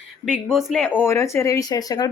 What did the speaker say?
Big ബോസിലെ ഓരോ ചെറിയ വിശേഷങ്ങൾ.